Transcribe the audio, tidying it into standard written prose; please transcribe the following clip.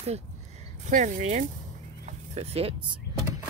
To plant it in, if it fits.